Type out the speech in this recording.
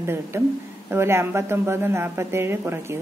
കിട്ടും. അതുപോലെ 59 47 കുറയ്ക്കുക.